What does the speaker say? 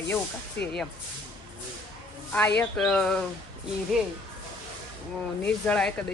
એવું કાંઈક છે એમ. આ એક ઈ રે નિર્જળા એકાદશી.